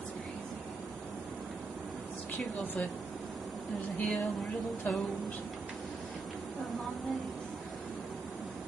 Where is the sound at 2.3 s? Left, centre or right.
Left.